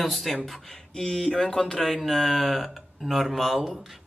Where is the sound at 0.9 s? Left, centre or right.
Centre.